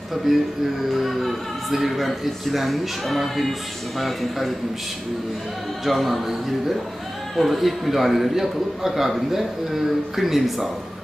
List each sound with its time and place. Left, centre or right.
0.3 s a man's voice: centre
5.9 s a man's voice: centre
7.3 s a man's voice: centre